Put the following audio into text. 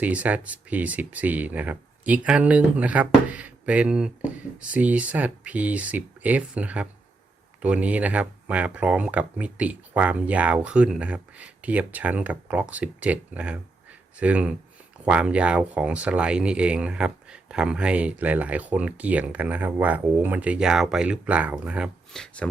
CZP 14นะครับ อีกอันนึงนะครับเป็น CZP 10F นะครับ ตัวนี้นะครับมาพร้อมกับมิติความยาวขึ้นนะครับ เทียบชั้นกับ Glock 17 นะครับ ซึ่งความยาวของสไลด์นี่เองนะครับทำให้หลายๆ คนเกี่ยงกันนะครับ ว่าโอ้มันจะยาวไปหรือเปล่านะครับสำ